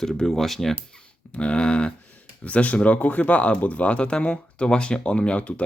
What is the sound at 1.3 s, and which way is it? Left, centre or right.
Speech, left.